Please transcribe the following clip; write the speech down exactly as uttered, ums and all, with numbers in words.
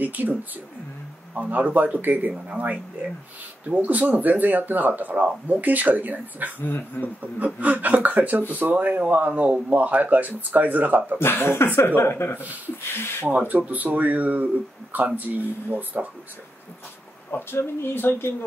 できるんですよね。あのアルバイト経験が長いんで。で僕そういうの全然やってなかったから、模型しかできないんですよ。だからちょっとその辺はあの、まあ、早川氏も使いづらかったと思うんですけど、まあちょっとそういう感じのスタッフですよ。あ、ちなみに最近の